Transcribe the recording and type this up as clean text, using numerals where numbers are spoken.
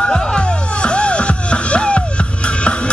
(no speech)